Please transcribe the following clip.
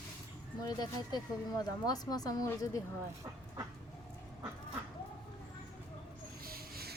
মুড়ি দেখাইতে খুবই মজা, মশমশা মুড়ি যদি হয়।